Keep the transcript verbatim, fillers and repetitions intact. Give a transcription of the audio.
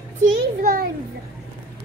Cheese buns.